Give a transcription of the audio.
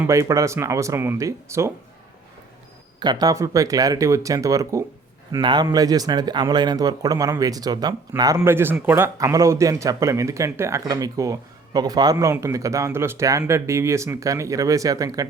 భయపడాల్సిన అవసరం ఉంది. సో కట్ ఆఫ్లపై క్లారిటీ వచ్చేంత వరకు, నార్మలైజేషన్ అనేది అమలైనంత వరకు కూడా మనం వేచి చూద్దాం. నార్మలైజేషన్ కూడా అమలవుద్ది అని చెప్పలేము, ఎందుకంటే అక్కడ మీకు ఒక ఫార్ములా ఉంటుంది కదా, అందులో స్టాండర్డ్ డీవియేషన్ కానీ 20% కంటే